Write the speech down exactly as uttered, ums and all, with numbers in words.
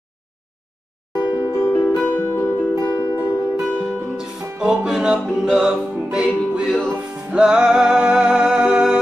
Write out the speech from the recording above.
And if I open up enough, maybe we'll fly.